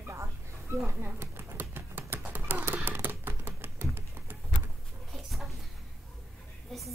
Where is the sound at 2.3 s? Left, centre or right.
Right.